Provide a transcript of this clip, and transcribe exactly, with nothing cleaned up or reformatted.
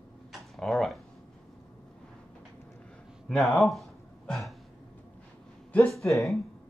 All right. Now, this thing.